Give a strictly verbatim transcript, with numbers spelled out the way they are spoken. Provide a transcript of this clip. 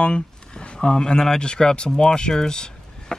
Um, and then I just grabbed some washers.